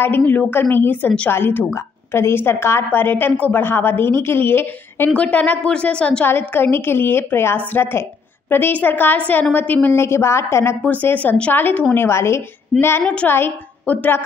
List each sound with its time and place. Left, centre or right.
0.2 s a woman's voice: centre
5.1 s a woman's voice: centre
6.2 s a woman's voice: left
10.8 s a woman's voice: left
13.0 s a woman's voice: centre
13.3 s a woman's voice: left